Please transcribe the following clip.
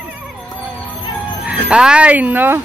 Ay, no.